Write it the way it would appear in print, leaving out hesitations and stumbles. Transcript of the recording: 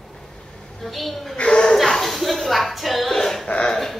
ยิ่งรู้จักยิ่งรักเธอ อ่า